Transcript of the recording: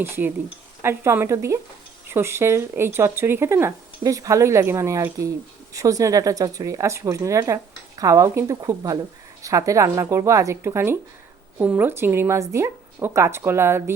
মিশিয়ে দিই। আর টমেটো দিয়ে সর্ষের এই চচ্চড়ি খেতে না বেশ ভালোই লাগে, মানে আর কি সজনে ডাঁটা চচ্চড়ি। আর সজনে ডাঁটা খাওয়াও কিন্তু খুব ভালো। সাথে রান্না করব আজ একটুখানি কুমড়ো চিংড়ি মাছ দিয়ে ও কাঁচকলা দিয়ে।